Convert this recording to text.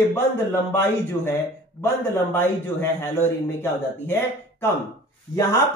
बंध लंबाई जो है, बंध लंबाई जो है हेलोएरीन में क्या हो जाती है, कम। यहां।